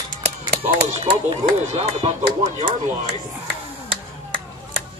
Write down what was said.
Ball is fumbled, rolls out about the 1 yard line.